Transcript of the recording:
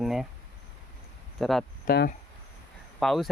तर आत्ता पाऊस.